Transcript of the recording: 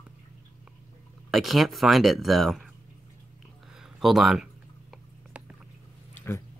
I can't find it, though. Hold on.